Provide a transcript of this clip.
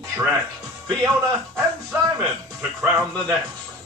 Shrek, Fiona, and Simon to crown the next.